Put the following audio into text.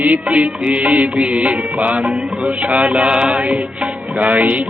পৃথিবীর পান্থশালায় গাই।